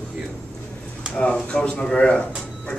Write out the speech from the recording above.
You. Coach Noguera,